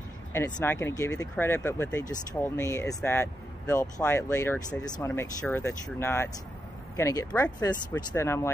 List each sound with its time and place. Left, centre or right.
0.3 s speech: centre